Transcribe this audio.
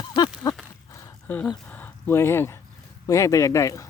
เมื่อยแห้ง เมื่อยแห้งแต่อยากได้